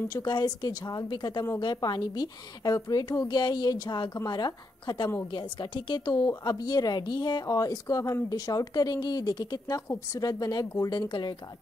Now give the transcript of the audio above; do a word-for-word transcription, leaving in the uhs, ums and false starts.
चुका है, इसके झाग भी ख़त्म हो गए, पानी भी एवापोरेट हो गया है, ये झाग हमारा ख़त्म हो गया इसका, ठीक है। तो अब ये रेडी है और इसको अब हम डिश आउट करेंगे। ये देखिए कितना खूबसूरत बना है गोल्डन कलर का।